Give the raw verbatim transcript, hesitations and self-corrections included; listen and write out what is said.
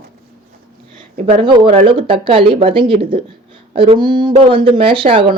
இப்போ பாருங்க, ஓரளவுக்கு தக்காளி வதங்கிடுது. அது ரொம்ப வந்து மேஷ் ஆகணும்.